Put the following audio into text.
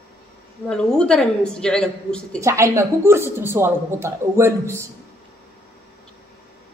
Ma lagugu daray mise jecela ku guursatay? Jacayl maa ku guursatay mise waa lagugu daray oo waa lagu siiyey?